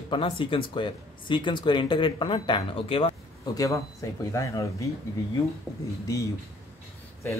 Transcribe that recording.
பண்ணால் secant square, secant square integrate பண்ணால் tan. ஓகேவா? ஓகேவா? ஸோ இப்போ இதான் என்னோட வி, இது யூ, இது டியூ. ஸோ.